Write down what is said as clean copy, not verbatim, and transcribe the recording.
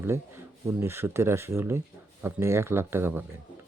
হলে 1983 হলে আপনি 1 লাখ টাকা পাবেন।